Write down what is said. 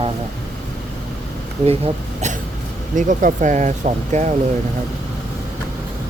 างอ่ะ ดูดิครับ นี่ก็กาแฟ2แก้วเลยนะครับ